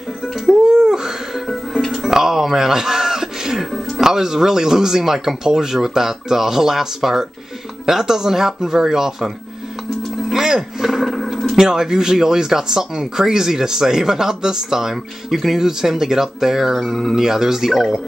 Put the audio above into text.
Woo! Oh man, I was really losing my composure with that last part. That doesn't happen very often. You know, I've usually always got something crazy to say, but not this time. You can use him to get up there, and yeah, there's the O.